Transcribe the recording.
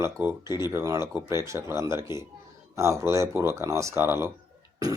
TDP అభిమానులకు, ప్రేక్షకులందరికీ నా హృదయపూర్వక నమస్కారాలు.